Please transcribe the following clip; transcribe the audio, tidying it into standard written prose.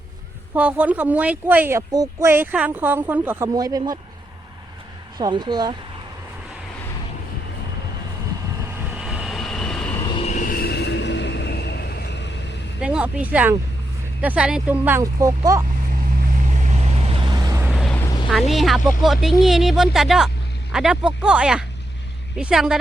พอคนขโมยกล้วยอะ ปลูกกล้วยข้างคลอง คนก็ขโมยไปหมด สองเครือ Tengok pisang. Tersana tumbang pokok. Ha ni, ha, pokok tinggi ni pun tak ada. Ada pokok ya. Pisang tak.